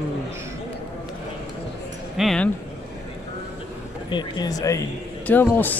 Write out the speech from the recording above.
And it is a double.